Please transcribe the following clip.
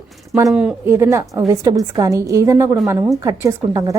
మనము ఏదైనా వెజిటబుల్స్ కానీ ఏదన్నా కూడా మనము కట్ చేసుకుంటాం కదా.